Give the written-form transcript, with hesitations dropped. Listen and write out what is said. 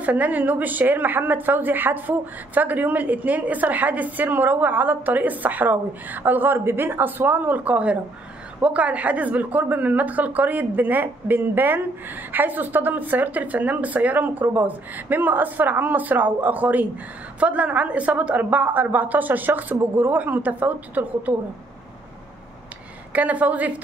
الفنان النوبي الشهير محمد فوزي حتفه فجر يوم الاثنين إثر حادث سير مروع على الطريق الصحراوي الغربي بين أسوان والقاهرة. وقع الحادث بالقرب من مدخل قرية بنبان، حيث اصطدمت سيارة الفنان بسيارة ميكروباص، مما أسفر عن مصرعه آخرين، فضلا عن إصابة 14 شخص بجروح متفاوتة الخطورة. كان فوزي في